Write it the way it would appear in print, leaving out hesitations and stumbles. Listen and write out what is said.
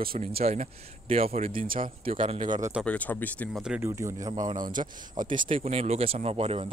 सुनिन्छ होइन, डे अफहरू दिन्छ। त्यो कारणले गर्दा तपाईँको 26 दिन मात्रै ड्युटी हुने सम्भावना हुन्छ। त्यस्तै कुनै लोकेसनमा पऱ्यो भने।